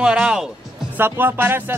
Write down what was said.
Moral, essa porra parece.